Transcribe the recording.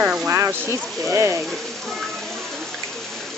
Wow, she's big.